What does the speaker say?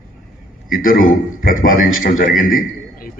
ఇద్దరు ప్రతిపాదించడం జరిగింది.